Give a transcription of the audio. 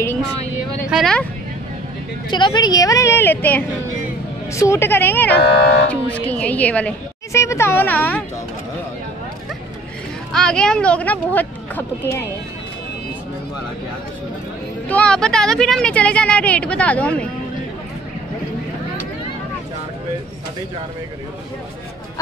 है ना? चलो फिर ये वाले ले लेते हैं, सूट करेंगे ना। चूज किए हैं ये वाले। इसे बताओ ना, आगे हम लोग ना बहुत खप के आए हैं, तो आप बता दो फिर हमने चले जाना। रेट बता दो हमें।